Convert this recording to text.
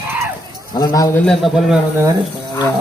అలా నాకు తెలియదు ఎంత పొలిమేర ఉంది కానీ.